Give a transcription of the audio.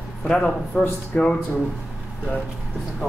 For that, I will first go to the difficult.